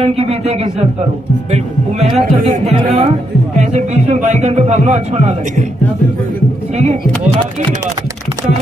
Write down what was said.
की भी इतनी इज्जत करो। बिल्कुल। वो मेहनत करके खेल रहा, ऐसे बीच में बाइकन पे भागना अच्छा ना लगे, ठीक है। बाकी।